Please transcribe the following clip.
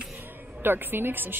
Dark Phoenix and